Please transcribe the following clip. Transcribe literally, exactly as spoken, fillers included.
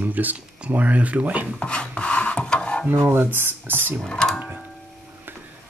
Move this wire out of the way. Now let's see what I can do.